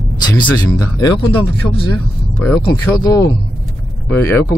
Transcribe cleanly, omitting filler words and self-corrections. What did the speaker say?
재밌어집니다. 에어컨도 한번 켜보세요. 뭐 에어컨 켜도 뭐 에어컨.